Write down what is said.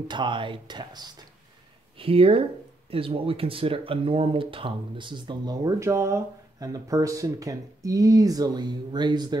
Tie test. Here is what we consider a normal tongue. This is the lower jaw, and the person can easily raise their